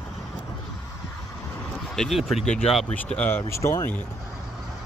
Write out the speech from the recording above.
They did a pretty good job restoring it.